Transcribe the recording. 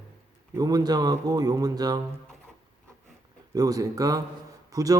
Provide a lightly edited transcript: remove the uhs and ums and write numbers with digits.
요 문장하고 요 문장 외우세요. 그러니까 부정.